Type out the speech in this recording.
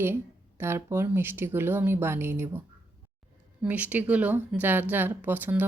তারপর মিষ্টিগুলো আমি বানিয়ে নেব। মিষ্টিগুলো যার যার পছন্দ।